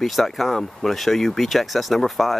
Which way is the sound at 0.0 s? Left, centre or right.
Centre.